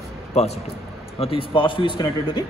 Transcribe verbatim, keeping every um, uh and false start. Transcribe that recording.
positive. Now this positive is connected to the